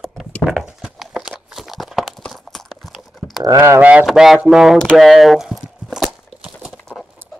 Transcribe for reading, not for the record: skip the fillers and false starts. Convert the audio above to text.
All right, last box mojo.